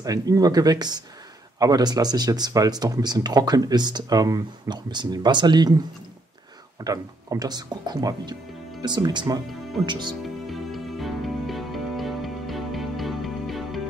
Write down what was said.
Ein Ingwergewächs, aber das lasse ich jetzt, weil es doch ein bisschen trocken ist, noch ein bisschen im Wasser liegen. Und dann kommt das Kurkuma-Video. Bis zum nächsten Mal und tschüss.